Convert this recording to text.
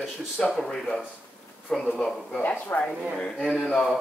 That should separate us from the love of God. That's right. Amen. And in